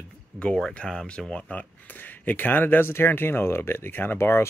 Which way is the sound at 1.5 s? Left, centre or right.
Left.